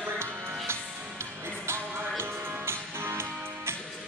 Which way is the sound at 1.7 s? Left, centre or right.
Right.